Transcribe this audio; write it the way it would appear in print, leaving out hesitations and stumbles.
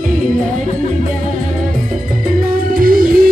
Lagunya. Lagu.